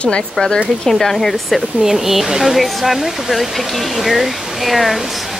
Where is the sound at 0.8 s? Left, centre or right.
Centre.